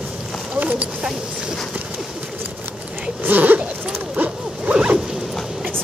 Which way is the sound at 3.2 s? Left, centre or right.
Right.